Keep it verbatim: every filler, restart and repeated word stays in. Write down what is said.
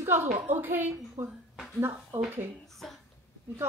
就告诉我 OK 或 not OK。你告。